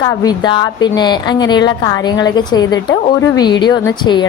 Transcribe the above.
കവിത, പിന്നെ അങ്ങനെയുള്ള കാര്യങ്ങളൊക്കെ ചെയ്തിട്ട് ഒരു വീഡിയോ ഒന്ന് ചെയ്യണം.